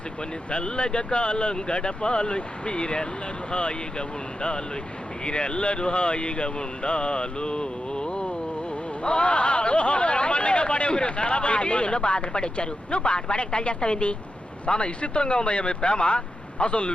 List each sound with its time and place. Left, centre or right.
0.5 s speech: left
5.2 s speech: left
9.0 s a sound: left
12.3 s speech: left